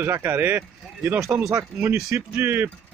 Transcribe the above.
Jacaré, e nós estamos no município de